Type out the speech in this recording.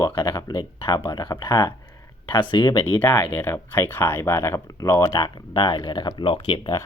วกกันนะครับเล่นทำนะครับ ถ้าซื้อแบบนี้ได้เลยนะครับ ใครขายมานะครับ รอดักได้เลยนะครับ รอเก็บนะ